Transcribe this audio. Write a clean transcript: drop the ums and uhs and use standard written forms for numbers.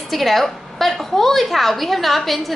To get out, but holy cow, we have not been to